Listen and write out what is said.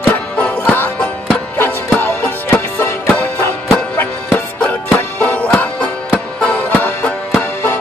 Deck, hoo-ha. Got you all in check. I said you know it, come rock the disco deck, hoo-ha, hoo-ha.